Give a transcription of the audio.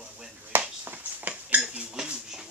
Want to win graciously. And if you lose, you